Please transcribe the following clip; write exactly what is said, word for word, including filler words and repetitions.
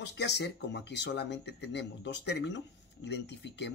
Que hacer, como aquí solamente tenemos dos términos, identifiquemos.